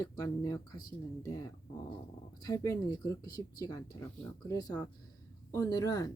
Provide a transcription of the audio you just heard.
같네요 하시는데 살 빼는 게 그렇게 쉽지가 않더라고요. 그래서 오늘은